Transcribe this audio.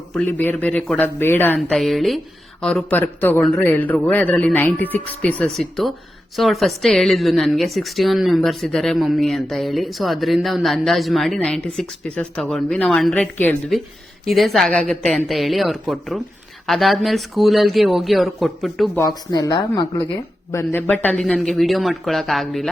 ಕೊಟ್ಬಿಡ್ಲಿ, ಬೇರೆ ಬೇರೆ ಕೊಡೋದ್ ಬೇಡ ಅಂತ ಹೇಳಿ ಅವರು ಪರ್ಕ್ ತಗೊಂಡ್ರು ಎಲ್ರಿಗೂ. ಅದರಲ್ಲಿ 96 ಪೀಸಸ್ ಇತ್ತು. ಸೊ ಅವಳು ಫಸ್ಟೇ ಹೇಳಿದ್ಲು ನನಗೆ, 61 ಮೆಂಬರ್ಸ್ ಇದ್ದಾರೆ ಮಮ್ಮಿ ಅಂತ ಹೇಳಿ. ಸೊ ಅದರಿಂದ ಒಂದು ಅಂದಾಜು ಮಾಡಿ 96 ಪೀಸಸ್ ತಗೊಂಡ್ವಿ. ನಾವು 100 ಕೇಳಿದ್ವಿ, ಇದೇ ಸಾಕಾಗುತ್ತೆ ಅಂತ ಹೇಳಿ ಅವ್ರು ಕೊಟ್ರು. ಅದಾದ್ಮೇಲೆ ಸ್ಕೂಲಲ್ಗೆ ಹೋಗಿ ಅವ್ರು ಕೊಟ್ಬಿಟ್ಟು ಬಾಕ್ಸ್ನೆಲ್ಲ ಮಕ್ಳಿಗೆ ಬಂದೆ. ಬಟ್ ಅಲ್ಲಿ ನನಗೆ ವಿಡಿಯೋ ಮಾಡ್ಕೊಳಕ್ ಆಗ್ಲಿಲ್ಲ.